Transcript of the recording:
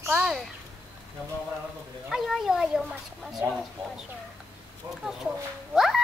Kol. Ayo, ayo, ayo, masuk, masuk, masuk, masuk. Masuk. Wah.